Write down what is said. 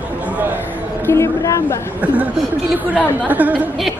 Kilimramba. Kilikuramba.